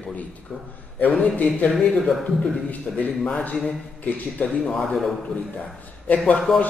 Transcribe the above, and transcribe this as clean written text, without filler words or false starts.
Politico, è un ente intermedio dal punto di vista dell'immagine che il cittadino ha dell'autorità. È qualcosa